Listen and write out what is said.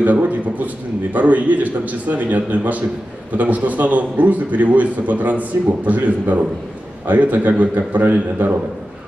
Дороги по пустынной. Порой едешь там часами ни одной машины, потому что в основном грузы перевозятся по Транссибу, по железной дороге, а это как бы как параллельная дорога.